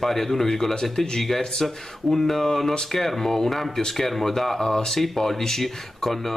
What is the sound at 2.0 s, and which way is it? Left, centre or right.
Speech, centre.